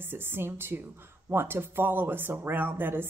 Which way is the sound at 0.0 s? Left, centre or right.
Right.